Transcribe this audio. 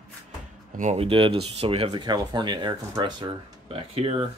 And what we did is, so we have the California air compressor back here.